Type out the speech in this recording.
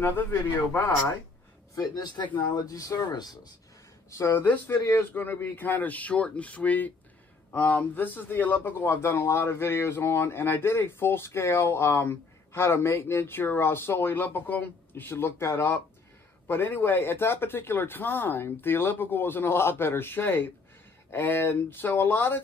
Another video by Fitness Technology Services. So this video is going to be kind of short and sweet. This is the elliptical I've done a lot of videos on, and I did a full-scale how to maintenance your Soul elliptical. You should look that up. But anyway, at that particular time, the elliptical was in a lot better shape. And so a lot of